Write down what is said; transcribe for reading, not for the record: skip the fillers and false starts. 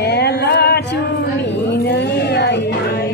Lakshmi.